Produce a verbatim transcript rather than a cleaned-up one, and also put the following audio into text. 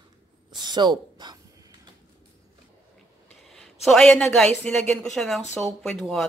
Soap. So, ayan na guys. Nilagyan ko siya ng soap with water.